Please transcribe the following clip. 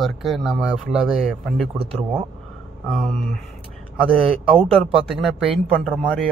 Work நம்ம ஃபுல்லாகவே பண்ணி கொடுத்துருவோம். அது அவுட்டர் பார்த்திங்கன்னா பெயிண்ட் பண்ணுற மாதிரி.